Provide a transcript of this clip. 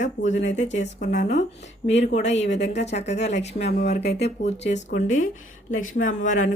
పూజనైతే చేసుకున్నాను. మీరు కూడా ఈ విధంగా చక్కగా లక్ష్మీ అమ్మవారికి అయితే పూజ చేసుకోండి. లక్ష్మీ అమ్మవారి.